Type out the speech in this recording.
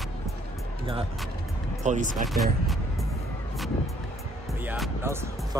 We got police back there. But yeah, that was fun.